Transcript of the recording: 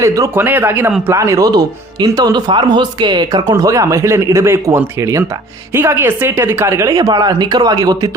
ಹೇಳಿದ್ರು, ಕೊನೆಯದಾಗಿ ನಮ್ಮ ಪ್ಲಾನ್ ಇರೋದು ಇಂಥ ಒಂದು ಫಾರ್ಮ್ ಹೌಸ್ಗೆ ಕರ್ಕೊಂಡು ಹೋಗಿ ಆ ಮಹಿಳೆಯನ್ನು ಇಡಬೇಕು ಅಂತ ಹೇಳಿ ಅಂತ. ಹೀಗಾಗಿ SIT ಅಧಿಕಾರಿಗಳಿಗೆ ಬಹಳ ನಿಖರವಾಗಿ ಗೊತ್ತಿತ್ತು.